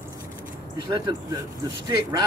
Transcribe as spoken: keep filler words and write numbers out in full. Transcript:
Just let the, the, the stick right.